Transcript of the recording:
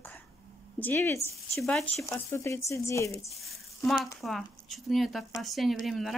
9, чибачи по 139. Макфа, что-то мне так в последнее время нравится.